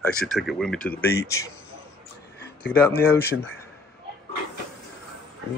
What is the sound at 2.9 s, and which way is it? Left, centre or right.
Speech, left.